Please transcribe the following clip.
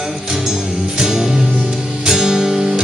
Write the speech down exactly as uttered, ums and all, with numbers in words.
Come from.